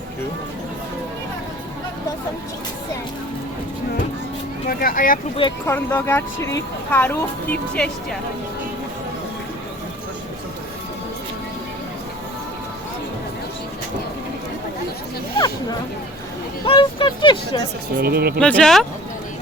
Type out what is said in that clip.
To są chipsy. Uwaga, a ja próbuję corn doga, czyli parówki w cieście. Smaczne. Parówka w cieście. Ale dobra. Nadzia?